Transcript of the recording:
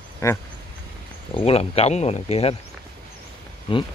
Ha. Chủ làm cống rồi này kia hết. Ừ.